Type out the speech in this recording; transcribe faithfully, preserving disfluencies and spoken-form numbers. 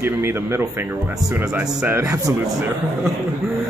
Giving me the middle finger as soon as I said absolute zero.